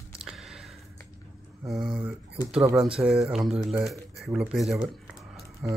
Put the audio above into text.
উত্তরা ব্রাঞ্চে আলহামদুলিল্লাহ এগুলো পেয়ে যাবেন।